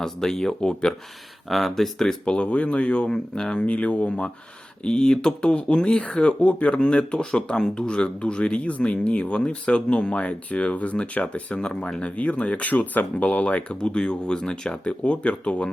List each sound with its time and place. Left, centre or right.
0.0 s speech: centre
1.5 s speech: centre
2.2 s speech: left
4.8 s speech: centre; by 6.7 s left
6.7 s speech: left
12.0 s speech: left